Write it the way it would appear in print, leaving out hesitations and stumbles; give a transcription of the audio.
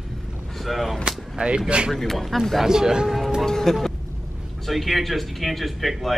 So, Hey, you guys bring me one. I'm good. Gotcha. So you can't just pick like.